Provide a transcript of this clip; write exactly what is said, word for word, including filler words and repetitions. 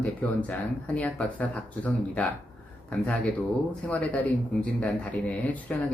대표원장 한의학 박사 박주성입니다. 감사하게도 생활의 달인 공진단 달인에 출연하게